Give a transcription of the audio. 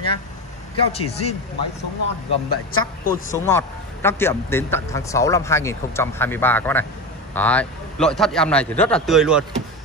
Nhá. Keo chỉ zin, máy số ngon, gầm bệ chắc, côn số ngọt, đăng kiểm đến tận tháng 6 năm 2023 các bác này. Đấy, nội thất em này thì rất là tươi luôn.